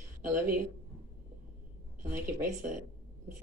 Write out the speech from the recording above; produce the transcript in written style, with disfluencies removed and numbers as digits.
I love you. I like your bracelet.